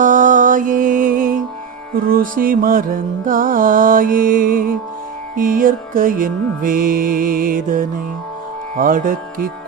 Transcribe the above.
ருசி மறந்தாயே, இயற்கையின் வேதனை அடக்கிக்.